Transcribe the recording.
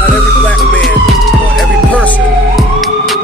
Not every black man or every person.